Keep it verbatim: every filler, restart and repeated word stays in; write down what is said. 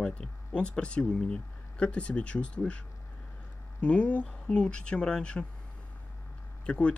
Он спросил у меня: «Как ты себя чувствуешь?» «Ну, лучше, чем раньше». Какое-то.